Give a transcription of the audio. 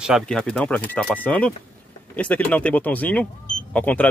Chave aqui rapidão pra gente tá passando. Esse daqui ele não tem botãozinho, ao contrário.